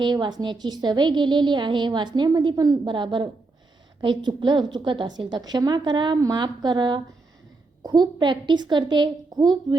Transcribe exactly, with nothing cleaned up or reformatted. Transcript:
वाचण्याची सवय गेलेली आहे. वाचण्यामध्ये पण बराबर काही चुकलं चुकत असेल तर क्षमा करा, माफ करा. खूप प्रॅक्टिस करते, खूप.